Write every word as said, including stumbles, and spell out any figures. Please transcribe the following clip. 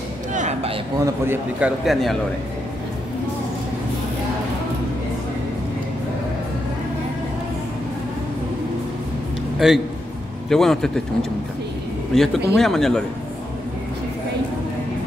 Ah, vaya, pues no podía explicar usted, Ania Lore. Ey, qué bueno está este chunche, muchacho. Sí. ¿Y esto cómo se llama, Ania Lore? Cheesecake.